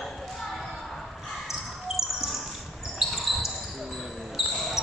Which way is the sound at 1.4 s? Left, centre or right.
Centre.